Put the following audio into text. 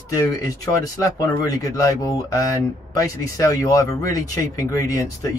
Do is try to slap on a really good label and basically sell you either really cheap ingredients that you